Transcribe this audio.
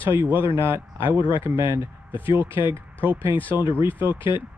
Tell you whether or not I would recommend the Fuelkeg propane cylinder refill kit.